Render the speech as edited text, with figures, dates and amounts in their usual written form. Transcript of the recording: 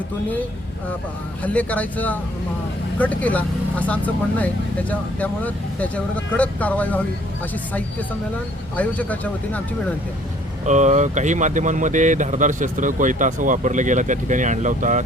हेतूने हल्ले करायचा कट केला असं आमचं म्हणणं आहे. त्यामुळं त्याच्याविरुद्ध कडक कारवाई व्हावी अशी साहित्य संमेलन आयोजकाच्या वतीने आमची विनंती आहे. काही माध्यमांमध्ये धारदार शस्त्र, कोयता असं वापरलं गेला त्या ठिकाणी आणला होता.